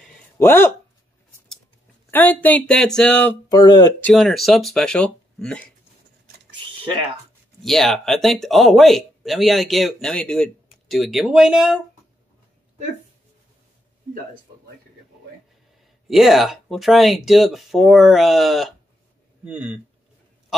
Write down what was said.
Well, I think that's all for the 200 sub special. Yeah. Yeah, I think. Oh, wait. Then we gotta give. Now we do a giveaway now? It does look like a giveaway. Yeah, we'll try and do it before.